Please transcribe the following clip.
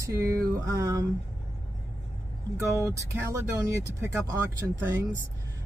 To go to Caledonia to pick up auction things.